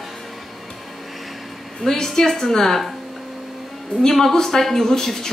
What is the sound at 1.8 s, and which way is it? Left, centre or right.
Speech, centre.